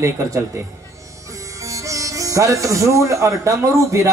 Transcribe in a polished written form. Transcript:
लेकर चलते हैं। कर त्रिशूल और डमरू।